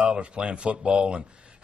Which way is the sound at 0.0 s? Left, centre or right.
Right.